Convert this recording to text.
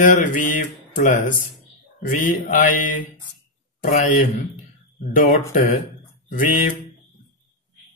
V plus VI prime dot V.